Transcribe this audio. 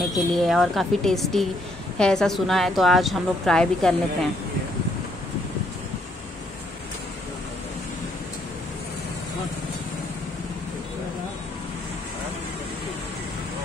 के लिए, और काफ़ी टेस्टी है ऐसा सुना है, तो आज हम लोग ट्राई भी कर लेते हैं।